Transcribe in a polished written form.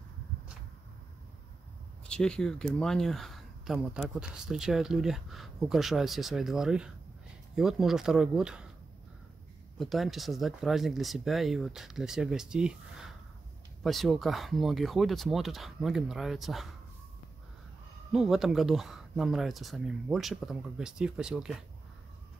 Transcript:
В Чехию, в Германию. Там вот так вот встречают люди, украшают все свои дворы. И вот мы уже второй год пытаемся создать праздник для себя и вот для всех гостей поселка. Многие ходят, смотрят, многим нравится. Ну, в этом году нам нравится самим больше, потому как гостей в поселке.